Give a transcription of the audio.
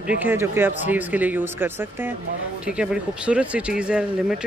Fabric है जो कि आप स्लीव्स के लिए यूज़ कर सकते हैं, ठीक है। बड़ी खूबसूरत सी चीज़ है, लिमिटेड।